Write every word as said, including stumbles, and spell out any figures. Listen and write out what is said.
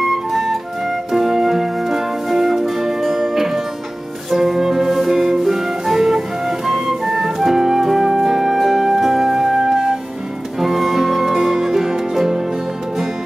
(no speech)